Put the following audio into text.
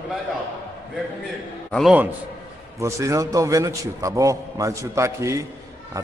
Legal, vem comigo. Alunos, vocês não estão vendo o tio, tá bom? Mas o tio tá aqui.